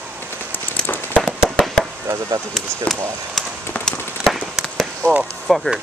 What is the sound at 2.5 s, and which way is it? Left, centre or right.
Speech, centre.